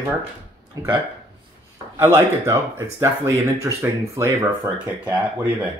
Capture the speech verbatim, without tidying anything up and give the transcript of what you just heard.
Okay. I like it though. It's definitely an interesting flavor for a Kit Kat. What do you think?